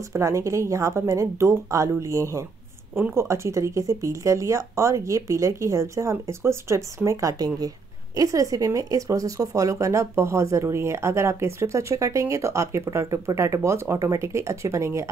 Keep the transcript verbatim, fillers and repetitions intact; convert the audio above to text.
बनाने के लिए यहाँ पर मैंने दो आलू लिए हैं, उनको अच्छी तरीके से पील कर लिया और ये पीलर की हेल्प से हम इसको स्ट्रिप्स में काटेंगे। इस रेसिपी में इस प्रोसेस को फॉलो करना बहुत ज़रूरी है। अगर आपके स्ट्रिप्स अच्छे कटेंगे तो आपके potato potato balls automatically अच्छे बनेंगे।